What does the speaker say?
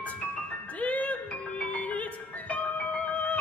Der Mitleid.